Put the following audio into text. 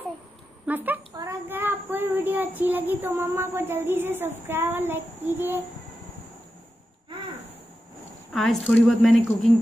मस्त है। और अगर आपको ये वीडियो अच्छी लगी तो मम्मा को जल्दी से सब्सक्राइब और लाइक कीजिए। आज थोड़ी बहुत मैंने कुकिंग।